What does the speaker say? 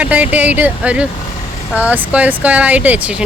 ആയിട്ട് ഒരു square square ആയിട്ട് വെച്ചിട്ടുണ്ട്.